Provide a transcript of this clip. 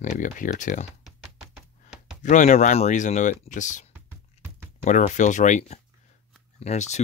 Maybe up here too. There's really no rhyme or reason to it. Just whatever feels right. And there's two